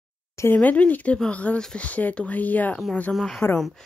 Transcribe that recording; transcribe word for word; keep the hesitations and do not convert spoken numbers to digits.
كلمات بنكتبها غلط في الشات وهي معظمها حرام.